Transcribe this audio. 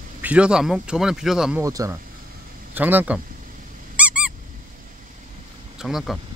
저번에 비려서 안 먹었잖아. 장난감. 장난감.